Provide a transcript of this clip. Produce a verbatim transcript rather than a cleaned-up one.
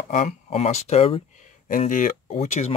Arm on my steering, and the which is my